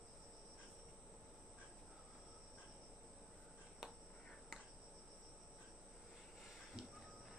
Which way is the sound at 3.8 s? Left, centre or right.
Centre.